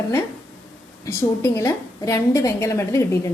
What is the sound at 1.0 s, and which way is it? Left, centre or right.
A woman's voice, centre.